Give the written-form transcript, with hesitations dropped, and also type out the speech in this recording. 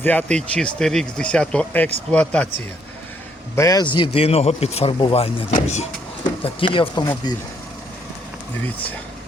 Дев'ятий чистий рік з 10-го експлуатація. Без єдиного підфарбування, друзі. Такий автомобіль. Дивіться.